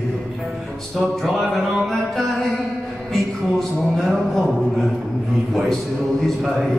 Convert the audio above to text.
Stopped driving on that day because on that old Holden he'd wasted all his pay.